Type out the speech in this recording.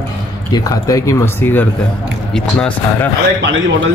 ये खाता है कि मस्ती करता है इतना सारा। एक पानी की बोतल।